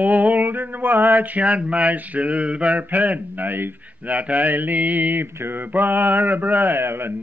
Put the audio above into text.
Golden watch and my silver penknife that I leave to Barbara Ellen.